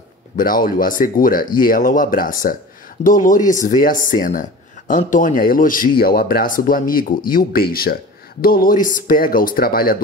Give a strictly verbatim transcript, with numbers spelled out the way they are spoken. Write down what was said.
Braulio a segura e ela o abraça. Dolores vê a cena. Antônia elogia o abraço do amigo e o beija. Dolores pega os trabalhadores.